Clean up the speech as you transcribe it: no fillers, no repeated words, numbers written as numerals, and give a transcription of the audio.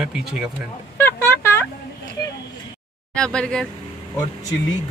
पीछे का front. Burger और चिली।